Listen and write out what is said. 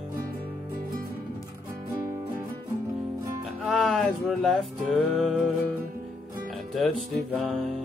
Her eyes were laughter and touch divine.